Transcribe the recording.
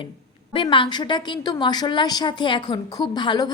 তবে মাংসটা কিন্তু মশলার সাথে এখন খুব ভালোভাবে।